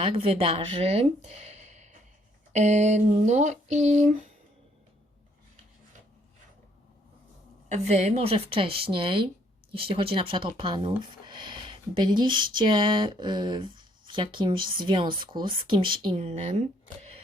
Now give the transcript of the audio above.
Wydarzy. No i wy może wcześniej, jeśli chodzi na przykład o panów, byliście w jakimś związku z kimś innym.